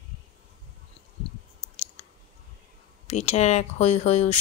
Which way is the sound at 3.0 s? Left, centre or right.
Left.